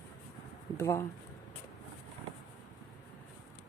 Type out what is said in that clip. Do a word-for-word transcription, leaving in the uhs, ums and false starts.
Два.